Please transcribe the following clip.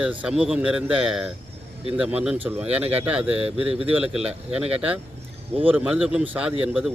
சமூகம் நிறைந்த இந்த மண்ணுன்னு சொல்லுவோம். ஏன்னு கேட்டால் அது விதிவிலக்கு இல்லை. ஏன்னு கேட்டால் ஒவ்வொரு மனிதர்களும் சாதி என்பது.